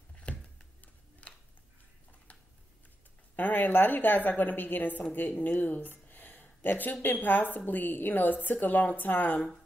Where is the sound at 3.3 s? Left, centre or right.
Left.